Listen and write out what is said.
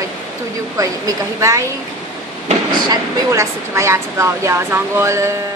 Tudjuk, hogy mik a hibáink, és hát jó lesz, hogyha már játszhat ugye az angol.